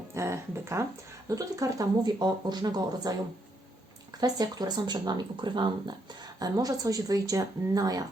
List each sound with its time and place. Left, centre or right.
0.1 s speech: right
2.0 s speech: right
4.2 s speech: right
6.1 s speech: right